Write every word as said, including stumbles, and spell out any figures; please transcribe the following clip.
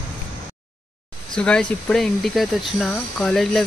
So guys, ఇప్పుడే ఇంటికి అయితే వచ్చిన. కాలేజ్లో.